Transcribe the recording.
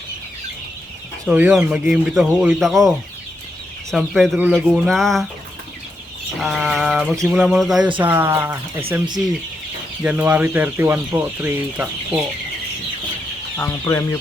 So yun, mag-iimbita ho ulit ako. San Pedro, Laguna. Magsimula muna tayo sa SMC. January 31 po, 3 kak po. Ang premyo.